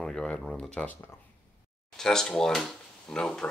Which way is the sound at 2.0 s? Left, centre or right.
Centre.